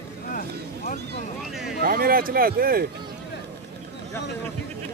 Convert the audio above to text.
Kamerachilar, ey.